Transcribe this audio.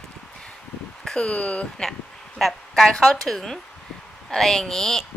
คือเนี่ยแบบการเข้าถึง อะไรอย่างนี้